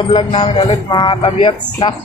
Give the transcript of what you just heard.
Vlog namin ulit mga tabyats na.